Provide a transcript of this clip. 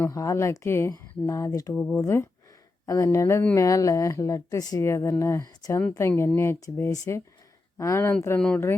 ಹಾಲು ಹಾಕಿ ನಾದಿಟ್ಕೋಬೋದು. ಅದನ್ನು ನೆನೆದ ಮ್ಯಾಲೆ ಲಟ್ಟಿಸಿ ಅದನ್ನು ಚಂದಂಗೆ ಎಣ್ಣೆ ಹಚ್ಚಿ ಬೇಯಿಸಿ ಆನಂತರ ನೋಡಿರಿ.